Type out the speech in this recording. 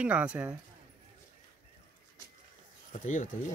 कहाँ से हैं? बताइए बताइए।